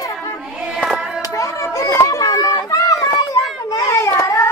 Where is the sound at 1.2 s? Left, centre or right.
Left.